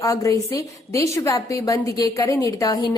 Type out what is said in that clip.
ಆಗ್ರಹಿಸಿ ದೇಶವ್ಯಾಪಿ ಬಂದ್ಗೆ ಕರೆ ನೀಡಿದ ಹಿನ್ನೆಲೆ.